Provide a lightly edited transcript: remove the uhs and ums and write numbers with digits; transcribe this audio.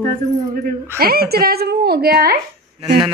है, जरा सा मुंह हो गया है।